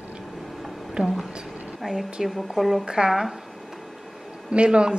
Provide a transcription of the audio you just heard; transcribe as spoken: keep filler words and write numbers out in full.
Pronto. Aí aqui eu vou colocar melãozinho.